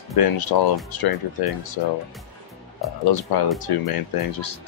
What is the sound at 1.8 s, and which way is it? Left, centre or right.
Speech, left.